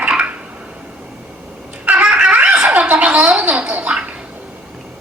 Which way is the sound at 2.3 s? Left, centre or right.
Right.